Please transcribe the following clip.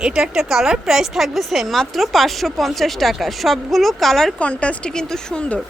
এটা একটা colour, price থাকবে সেম মাত্র 550 টাকা। সবগুলো কালার কন্ট্রাস্টই কিন্তু সুন্দর।